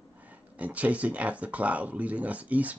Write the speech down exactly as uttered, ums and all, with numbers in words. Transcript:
and chasing after clouds, leading us eastward.